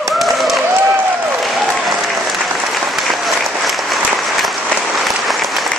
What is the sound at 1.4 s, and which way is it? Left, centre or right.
Applause, centre.